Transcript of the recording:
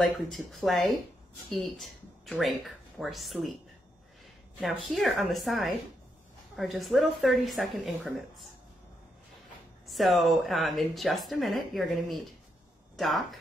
Likely to play, eat, drink, or sleep. Now here on the side are just little 30-second increments. So in just a minute, you're going to meet Doc.